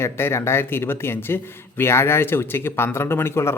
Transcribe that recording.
8/2025 വ്യാഴാഴ്ച ഉച്ചയ്ക്ക് 12 മണിക്കുള്ള.